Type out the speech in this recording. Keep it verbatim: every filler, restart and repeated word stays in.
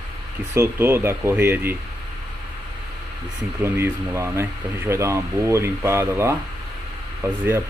Que soltou da correia de, de sincronismo lá, né? Então a gente vai dar uma boa limpada lá, fazer a